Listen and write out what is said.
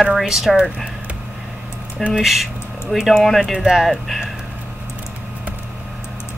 Restart, and we don't want to do that.